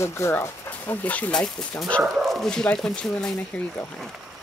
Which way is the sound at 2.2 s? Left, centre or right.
Centre.